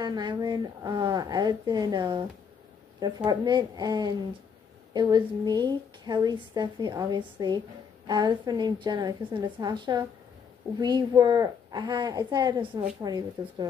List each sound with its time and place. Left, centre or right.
0.0 s a woman's voice: centre
3.3 s a woman's voice: centre